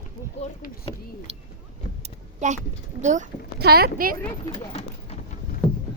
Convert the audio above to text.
Bu korkunç değil. Gel. Dur. Tarak bir. Oraya gidelim.